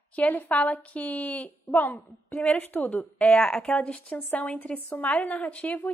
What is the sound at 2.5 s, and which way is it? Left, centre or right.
Speech, left.